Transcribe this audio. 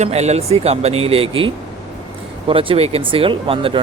LLC കമ്പനിയിലേക്ക് കുറച്ച് വേക്കൻസികൾ വന്നിട്ടുണ്ട്.